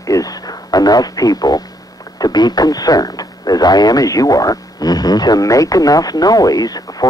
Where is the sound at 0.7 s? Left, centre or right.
Left.